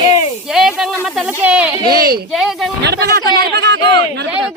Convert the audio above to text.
జై గంగమ్మ తల్లికి జై గంగమ్మ తల్లికి జై.